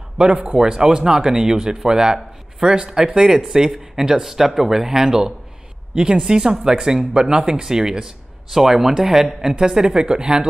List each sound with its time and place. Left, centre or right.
0.2 s speech: right
0.6 s speech: right
8.5 s speech: centre